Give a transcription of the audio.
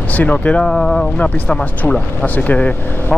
Sino que era una pista más chula. Así que